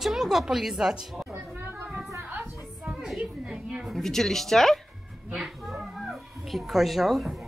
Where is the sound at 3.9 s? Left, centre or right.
Centre.